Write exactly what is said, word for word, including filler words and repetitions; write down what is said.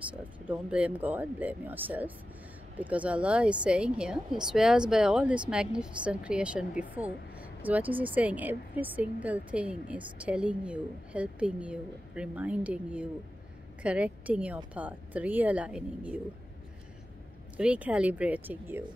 Yourself. Don't blame God, blame yourself. Because Allah is saying here, He swears by all this magnificent creation before. Because what is He saying? Every single thing is telling you, helping you, reminding you, correcting your path, realigning you, recalibrating you.